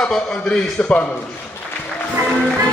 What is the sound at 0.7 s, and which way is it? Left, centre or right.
Speech, centre.